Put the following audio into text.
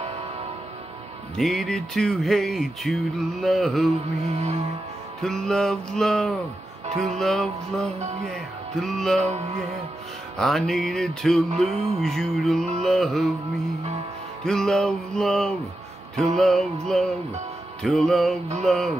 Needed to hate you to love me, to love, love, to love, love, yeah, to love, yeah. I needed to lose you to love me, to love, love, to love, love, to love, love.